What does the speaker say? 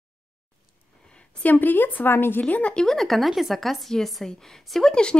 Всем привет, с вами Елена, и вы на канале Заказ USA. Сегодняшний